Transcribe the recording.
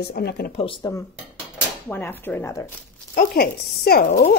I'm not going to post them one after another. Okay, so